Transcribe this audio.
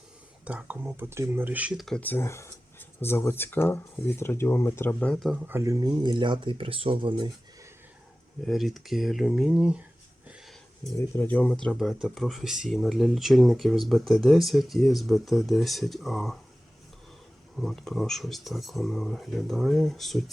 Так, кому потрібна решітка, це заводська від радіометра Бета, алюміній, лятий, пресований рідкий алюміній від радіометра Бета. Професійна. Для лічильників СБТ-10 і СБТ-10А. От, прошу, ось так вона виглядає.